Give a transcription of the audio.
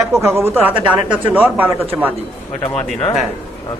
কোখা কবুতর, হাতে ডানেরটা হচ্ছে নর, বামেরটা হচ্ছে মাদি। ওইটা মাদি না? হ্যাঁ।